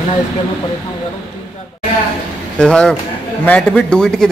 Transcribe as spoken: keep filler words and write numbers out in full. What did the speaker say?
बिना इसके मैं परेशान हो जाता हूँ तीन चार। मैट भी do it की।